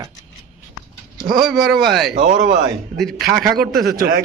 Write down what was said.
ওই বড় ভাই, বড় ভাই খা খা করতেছে চোখ।